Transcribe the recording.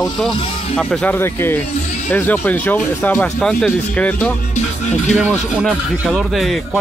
Auto, a pesar de que es de Open Show, está bastante discreto. Aquí vemos un amplificador de